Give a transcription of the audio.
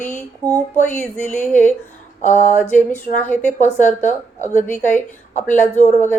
खूप इझिली हे जे मिश्रण आहे ते पसरतं, अगदी काही आपल्याला जोर वगैरे.